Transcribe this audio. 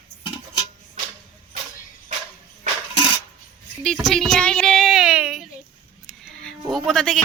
দিচ্ছে নিয়ে আয় রে। ও কোথা থেকে?